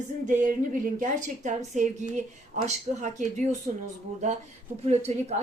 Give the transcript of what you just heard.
Değerini bilin. Gerçekten sevgiyi, aşkı hak ediyorsunuz burada. Bu platonik